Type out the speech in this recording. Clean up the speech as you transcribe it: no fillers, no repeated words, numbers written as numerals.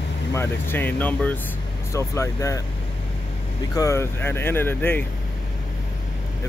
You might exchange numbers, stuff like that. Because at the end of the day, if